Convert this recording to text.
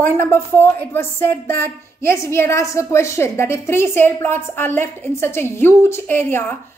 Point number 4, it was said that, yes, we had asked a question that if 3 sale plots are left in such a huge area,